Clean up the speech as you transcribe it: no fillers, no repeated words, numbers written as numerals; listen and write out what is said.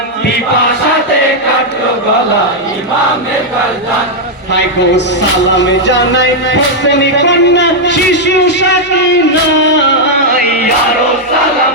পিপাসাতে কাটলো গলা ইমামের গর্দান। হাই গো সালাম জানাই হোসেনি কন্যা শিশু সাকিনাই। আরো সালাম।